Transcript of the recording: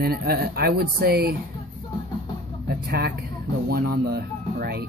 Then I would say attack the one on the right.